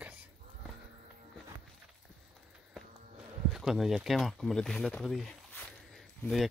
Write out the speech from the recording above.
Cuando ya quema, como les dije el otro día, cuando ya